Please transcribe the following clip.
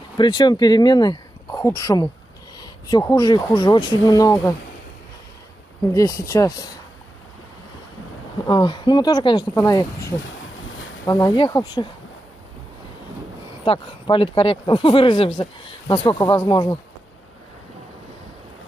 Причем перемены к худшему. Все хуже и хуже. Очень много. Где сейчас. Ну, мы тоже, конечно, понаехавшие. Понаехавших. Так, политкорректно выразимся, насколько возможно.